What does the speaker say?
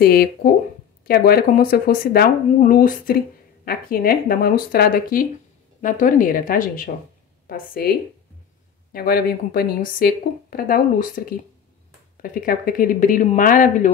Seco, que agora é como se eu fosse dar um lustre aqui, né? Dar uma lustrada aqui na torneira, tá, gente? Ó, passei. E agora eu venho com um paninho seco pra dar o lustre aqui, pra ficar com aquele brilho maravilhoso.